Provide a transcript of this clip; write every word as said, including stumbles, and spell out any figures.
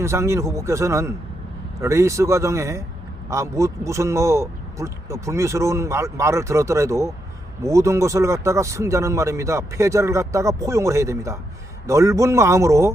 신상진 후보께서는 레이스 과정에 아, 무, 무슨 뭐 불, 불미스러운 말, 말을 들었더라도 모든 것을 갖다가 승자는 말입니다. 패자를 갖다가 포용을 해야 됩니다. 넓은 마음으로.